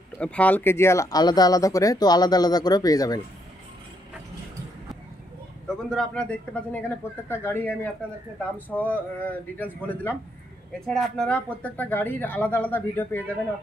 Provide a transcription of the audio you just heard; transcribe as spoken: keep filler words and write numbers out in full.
ফাল কেজি আলাদা আলাদা করে, তো আলাদা আলাদা করে পেয়ে যাবেন। তো বন্ধুরা, আপনারা দেখতে পাচ্ছেন এখানে প্রত্যেকটা গাড়ি আমি আপনাদেরকে দাম সহ ডিটেলস বলে দিলাম। এছাড়া আপনারা প্রত্যেকটা গাড়ির আলাদা আলাদা ভিডিও পেয়ে যাবেন।